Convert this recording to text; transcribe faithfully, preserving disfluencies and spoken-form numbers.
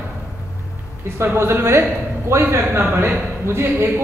इस प्रपोजल में मेरे कोई इफेक्ट ना पड़े, मुझे एक।